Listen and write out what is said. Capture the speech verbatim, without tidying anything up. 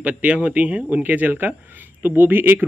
पत्तियां होती हैं उनके जल का, तो वो भी एक।